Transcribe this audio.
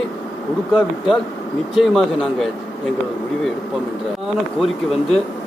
கொடுக்காவிட்டால் நிச்சயமாக நாங்கள் எங்களது முடிவை எடுப்போம் என்ற கோரிக்கை வந்து.